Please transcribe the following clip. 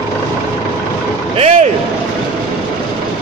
Hey!